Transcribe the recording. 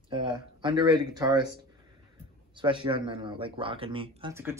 Underrated guitarist, especially on, I don't know, like Rock and Me. That's a good